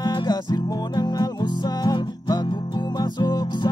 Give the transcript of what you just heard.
Gasir mo ng almusal bago pumasok sa